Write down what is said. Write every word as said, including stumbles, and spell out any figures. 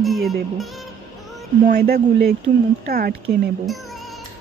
দিয়ে দেব। ময়দা গুলে একটু মুখটা আটকে নেব।